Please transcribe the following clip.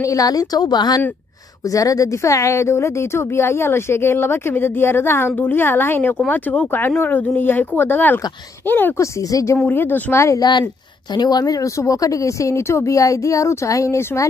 Ilaalinta u baahan. Wasaaradda difaaca ee dowladda Itoobiya ayaa la sheegay in laba ka mid a diyaaradaha aan duuliyaha lahayn ee qumaatiga u kaca, noocooduna yahay kuwa dagaalka, inay ku siisay Jamhuuriyadda Somaliland. Tani waa mid cusub oo ka dhigaysa in Itoobiya ay diyaar u tahay inay.